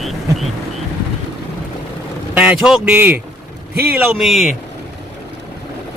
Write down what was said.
แต่โชคดี ที่เรามี